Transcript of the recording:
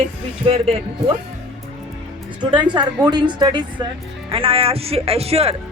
Which were there before. Students are good in studies, sir, and I assure.